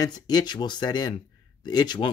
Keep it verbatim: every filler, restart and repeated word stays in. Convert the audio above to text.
Itch will set in. The itch won't.